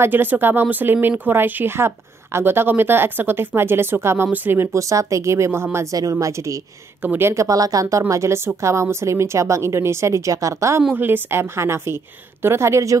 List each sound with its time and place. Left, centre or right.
0.0 s speech: right
4.7 s speech: right
5.9 s speech: right
7.0 s speech: right
7.4 s speech: right
8.1 s speech: right
10.9 s speech: right